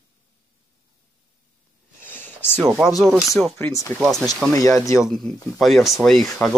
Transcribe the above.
Все, по обзору все. В принципе, классные штаны я одел поверх своих.